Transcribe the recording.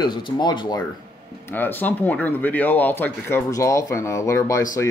It's a modulator. At some point during the video, I'll take the covers off and let everybody see